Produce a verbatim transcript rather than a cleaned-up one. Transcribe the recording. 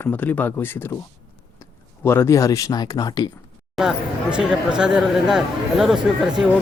ಕಾರ್ಯಕ್ರಮದಲ್ಲಿ ಭಾಗವಹಿಸಿದರು. ವರದಿ ಹರೀಶ್ ನಾಯಕನಹಟ್ಟಿ. ವಿಶೇಷ ಪ್ರಸಾದ ಇರೋದ್ರಿಂದ ಎಲ್ಲರೂ ಸ್ವೀಕರಿಸಿ.